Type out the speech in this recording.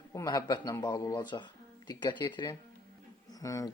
Bu məhəbbətlə bağlı olacaq. Diqqət yetirin.